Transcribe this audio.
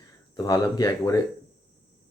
তো ভাবলাম কি একেবারে।